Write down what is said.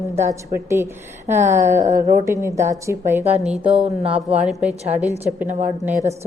దాచిపెట్టి రోటిని దాచి పైగా నీతో నా వానిపై చాడీలు చెప్పినవాడు నేరస్తుడు.